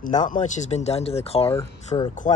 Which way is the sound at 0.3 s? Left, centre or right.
Left.